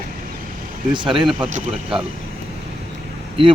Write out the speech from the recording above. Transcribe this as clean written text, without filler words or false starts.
ఇది సరైన పద్ధతి కూడా కాదు. ఈ